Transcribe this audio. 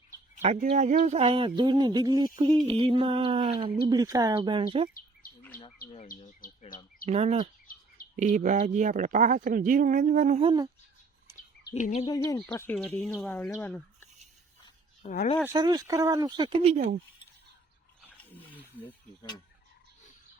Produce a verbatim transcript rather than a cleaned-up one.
આજે આજે અહીંયા દૂરની ડીગલી પડી, એમાં બીબડી કાળા છે. ના ના, એ હજી આપણે પાહતરું જીરું નેદવાનું હોય ને, એ નેદાઈ જાય ને પછી વળી એનો વાવ લેવાનો. હાલે સર્વિસ કરવાનું છે, કીધી જવું.